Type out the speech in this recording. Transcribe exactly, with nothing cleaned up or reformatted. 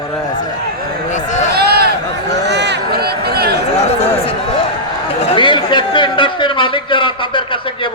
Mill factory ইন্ডাস্ট্রির মালিক যারা, তাদের কাছে গিয়ে।